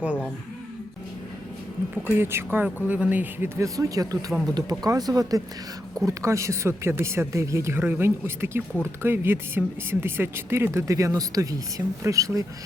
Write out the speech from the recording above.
Пополам. Ну, поки я чекаю, коли вони їх відвезуть, я тут вам буду показувати. Куртка 659 гривень. Ось такі куртки від 74 до 98 прийшли.